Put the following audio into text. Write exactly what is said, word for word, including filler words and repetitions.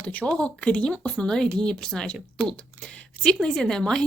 Чого, крім основної лінії персонажів. Тут в цій книзі немає.